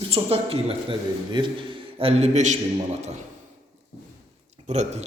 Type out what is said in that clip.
3 otaq qiymətinə verilir 55 min manata. Bura.